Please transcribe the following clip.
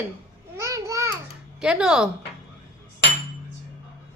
কেন?